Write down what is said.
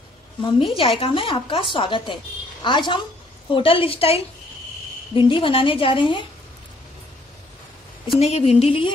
Mummy जायका में आपका स्वागत है। आज हम होटल स्टाइल भिंडी बनाने जा रहे हैं। इसने ये भिंडी ली है।